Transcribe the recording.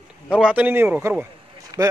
أروح اعطيني numéro ك، أروح.